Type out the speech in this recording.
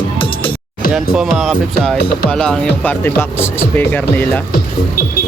Yan po mga kapips, ito pala ang yung party box speaker nila.